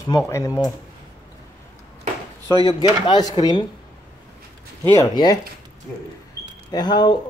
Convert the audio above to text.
Smoke anymore. So you get ice cream here, yeah? Yeah. And how?